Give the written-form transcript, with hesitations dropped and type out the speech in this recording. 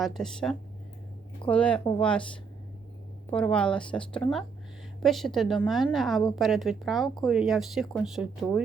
Коли у вас порвалася струна, пишете до мене або перед відправкою, я всіх консультую.